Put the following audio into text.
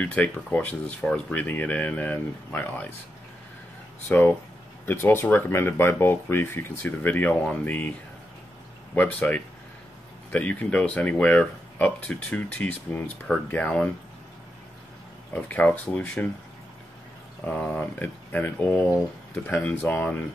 Take precautions as far as breathing it in and my eyes. So it's also recommended by BulkReef. You can see the video on the website that you can dose anywhere up to 2 teaspoons per gallon of calc solution. And it all depends on